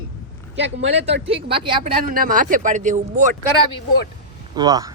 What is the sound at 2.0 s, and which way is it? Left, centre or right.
Speech, right.